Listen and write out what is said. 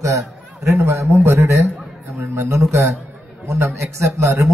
Ka rinma mumba ride, nunu ka ngunam accept la.